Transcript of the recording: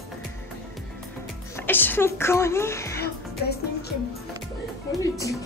Fashion икони. Дай снимки. Може.